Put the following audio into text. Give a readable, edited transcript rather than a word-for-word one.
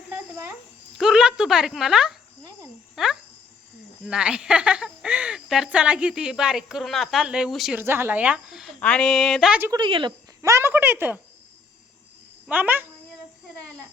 करू लागतो बारीक मला? हा नाही. तर चला घेते ही बारीक करून, आता लय उशीर झाला या. आणि दाजी कुठे गेलं? मामा कुठे येतं? मामा? फिरायला.